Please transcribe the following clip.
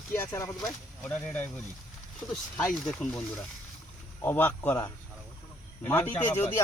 কি আছে আরাফাত ভাই? ওটা রেড আইভরি। শুধু সাইজ দেখুন বন্ধুরা, অবাক করা। মাটিতে যদি।